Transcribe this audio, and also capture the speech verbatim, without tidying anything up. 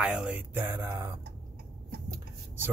Violate that uh,